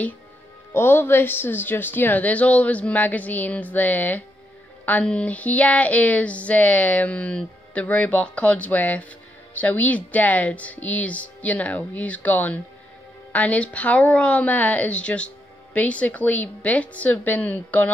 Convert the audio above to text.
All this is just, you know, there's all of his magazines there. And here is the robot Codsworth. So he's dead. He's, you know, he's gone. And his power armor is just basically bits have been gone.